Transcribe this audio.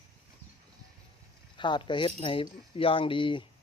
คาดก็เฮ็ดให้อย่างดี